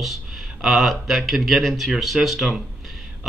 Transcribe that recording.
That can get into your system.